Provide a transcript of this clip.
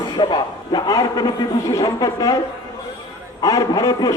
সভা যা আর কোনো বিদেশি সম্পদ নয়, আর ভারতীয়।